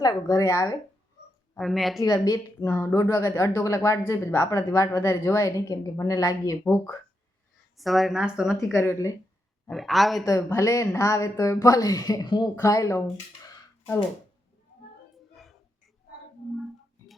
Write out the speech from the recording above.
કલાક ઘરે આવે. હવે મેં આટલી વાર 2-1.5 વાગ્યાથી અડધો કલાક વાટ જોઈ, પછી આપણાથી વાટ વધારે જોવાય નહીં, કેમ કે મને લાગી ભૂખ. સવારે નાસ્તો નથી કર્યો એટલે. હવે આવે તો ભલે, ના આવે તો ભલે, હું ખાઈ લઉં. હલો.